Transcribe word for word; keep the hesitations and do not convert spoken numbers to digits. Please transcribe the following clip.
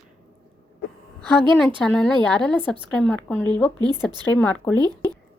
ಹಾಗೆ ನನ್ನ ಚಾನಲ್ನ ಯಾರೆಲ್ಲ ಸಬ್ಸ್ಕ್ರೈಬ್ ಮಾಡ್ಕೊಂಡಿಲ್ವೋ, ಪ್ಲೀಸ್ ಸಬ್ಸ್ಕ್ರೈಬ್ ಮಾಡ್ಕೊಳ್ಳಿ.